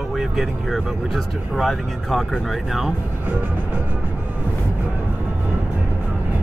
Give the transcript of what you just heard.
Way of getting here, but we're just arriving in Cochrane right now.